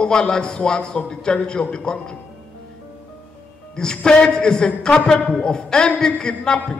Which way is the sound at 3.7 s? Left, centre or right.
Centre.